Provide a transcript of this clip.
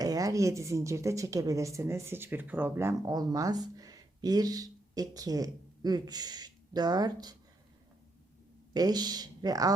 Eğer 7 zincirde çekebilirsiniz. Hiçbir problem olmaz. 1, 2, 3, 4, 5 ve